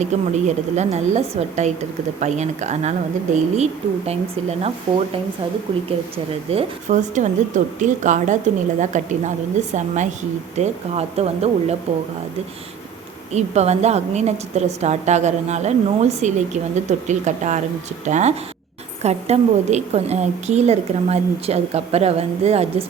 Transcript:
குளிக்க முடியறதில்ல, நல்லா ஸ்வெட் ஆகிட்டு இருக்குது பையனுக்கு. அதனால் வந்து டெய்லி 2 டைம்ஸ் இல்லைன்னா 4 டைம்ஸ் ஆவது குளிக்க வச்சிடுறது. ஃபர்ஸ்ட்டு வந்து தொட்டில் காடா துணியில் தான் கட்டினோம். அது வந்து செம்ம ஹீட்டு, காற்று வந்து உள்ளே போகாது. இப்போ வந்து அக்னி நட்சத்திரம் ஸ்டார்ட் ஆகிறதுனால நூல் சீலைக்கு வந்து தொட்டில் கட்ட ஆரம்பிச்சிட்டேன். கட்டும்போதே கொஞ்சம் கீழே இருக்கிற மாதிரி இருந்துச்சு. அதுக்கப்புறம் வந்து அட்ஜஸ்ட்.